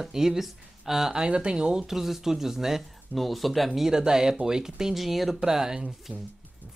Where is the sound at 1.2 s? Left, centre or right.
Right; by 3.9 s centre.